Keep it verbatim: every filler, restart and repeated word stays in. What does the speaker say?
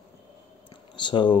So.